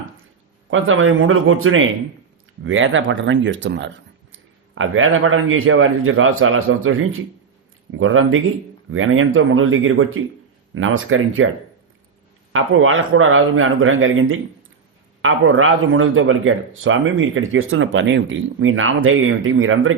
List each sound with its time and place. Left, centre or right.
0.7 s a man's voice: right
12.5 s a man's voice: right